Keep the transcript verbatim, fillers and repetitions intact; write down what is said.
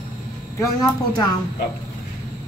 Going up or down? Up.